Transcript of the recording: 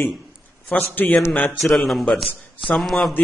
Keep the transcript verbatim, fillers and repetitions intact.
First n natural numbers, sum of the.